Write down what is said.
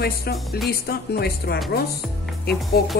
Listo nuestro arroz en poco.